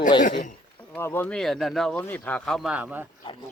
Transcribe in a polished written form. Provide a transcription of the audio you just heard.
ไว้สิ ว่าบ่มีอันนั้นเนาะบ่มีผ้าขาวม้ามา